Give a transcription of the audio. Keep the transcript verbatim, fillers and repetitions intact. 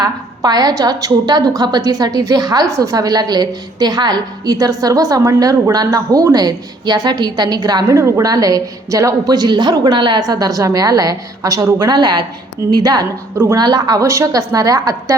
पायाच्या छोट्या दुखापतीसाठी जे हाल सोसावे लागलेत ते हाल इतर सर्वसामान्य रुग्णांना होऊ नयेत यासाठी त्यांनी ग्रामीण रुग्णालय, ज्याला उपजिल्हा रुग्णालयाचा दर्जा मिळाला आहे, अशा रुग्णालयात निदान रुग्णाला आवश्यक असणाऱ्या अत्या.